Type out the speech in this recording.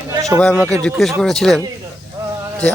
সবাই আমাকে রিকোয়েস্ট করেছিলেন যে।